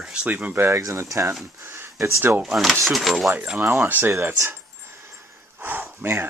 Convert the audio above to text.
Sleeping bags and a tent. And it's still, I mean, super light. I mean, I want to say that's, man.